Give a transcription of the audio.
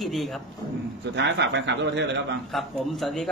ที่ดีครับ สุดท้ายฝากแฟนคลับทั่วประเทศเลยครับบัง ครับผมสวัสดี